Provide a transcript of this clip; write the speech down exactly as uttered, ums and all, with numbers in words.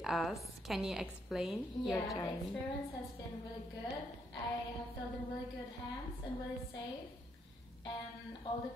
Us. Can you explain your Yeah, the journey? Experience has been really good. I have felt in really good hands and really safe, and all the